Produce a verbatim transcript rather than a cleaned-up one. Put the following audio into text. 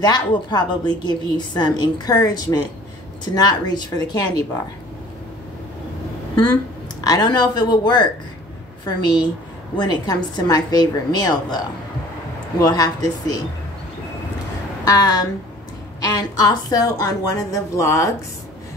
That will probably give you some encouragement to not reach for the candy bar. Hmm? I don't know if it will work for me when it comes to my favorite meal, though. We'll have to see. Um, and also on one of the vlogs,